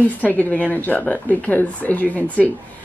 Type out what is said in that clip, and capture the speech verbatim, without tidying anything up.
Please take advantage of it because, as you can see,